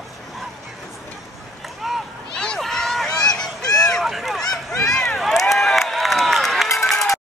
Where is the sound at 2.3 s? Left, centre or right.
Centre.